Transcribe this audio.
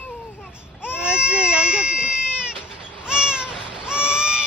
ཨ་ཙི་ཡང་བསྐྱར།